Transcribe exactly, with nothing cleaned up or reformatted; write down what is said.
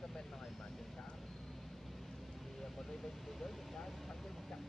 Cái bên này mà trên cá thì một đây bên thế giới trên cá thằng cái một.